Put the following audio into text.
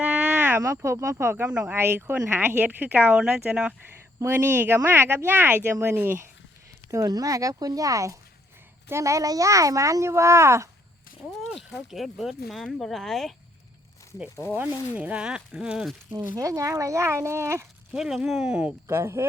จ้ามาพบมาพอกับน้องไอคนหาเห็ดคือเก่าเนาะจ้ะเนาะมื้อนี้ก็มากับยายจ้ะมื้อนี้ ตุนมากับคุณยาย จังไดล่ะยายมันอยู่บ่ โอ้ยเขาเก็บเบิดมันบ่หลาย ได้อ๋อหนึ่งนี่ละ นี่เฮ็ดหยังล่ะยายแน่ เฮ็ดละงูกะเฮ็